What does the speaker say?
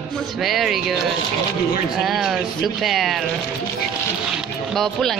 It's very good. Wow, super. Bawa pulang.